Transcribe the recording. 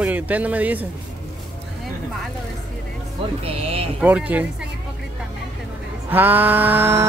Porque usted no me dice. Es malo decir eso. ¿Por qué? ¿Por qué? Lo dicen hipócritamente, no le dicen. Ah.